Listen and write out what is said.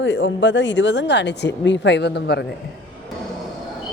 9:20 കാണിച്ച് B5 എന്നും പറഞ്ഞ്.